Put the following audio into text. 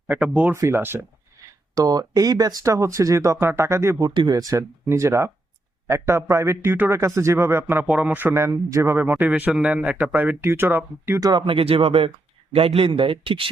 একটা bore feel আসে। তো এই ব্যাচটা হচ্ছে, যেহেতু আপনারা টাকা দিয়ে ভর্তি হয়েছেন নিজেরা, একটা প্রাইভেট টিউটরের কাছে যেভাবে আপনারা পরামর্শ নেন, যেভাবে মোটিভেশন নেন, একটা প্রাইভেট টিউটর আপনাকে যেভাবে গাইডলাইন দেয়, ঠিক।